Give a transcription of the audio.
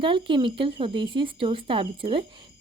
Bengal chemical സ്വദേശി store സ്ഥാപിച്ചത്.